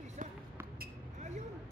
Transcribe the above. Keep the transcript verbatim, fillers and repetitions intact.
Isa. Ayaw.